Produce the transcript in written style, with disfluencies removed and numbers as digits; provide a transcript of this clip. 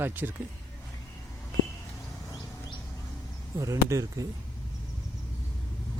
காய்ச்சிருக்கு. ஒரு ரெண்டு இருக்குது.